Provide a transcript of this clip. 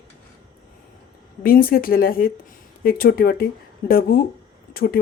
Beans घेतलेले आहेत एक छोटी वाटी, ढबू छोटी.